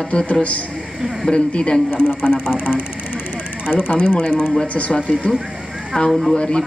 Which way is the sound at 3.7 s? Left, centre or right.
Left.